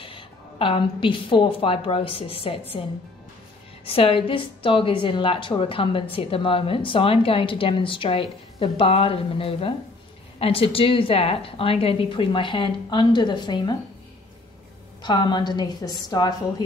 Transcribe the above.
before fibrosis sets in. So this dog is in lateral recumbency at the moment, so I'm going to demonstrate the Barden maneuver. And to do that, I'm going to be putting my hand under the femur, palm underneath the stifle.